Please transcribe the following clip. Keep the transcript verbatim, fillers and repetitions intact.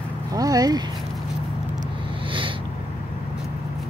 Hi.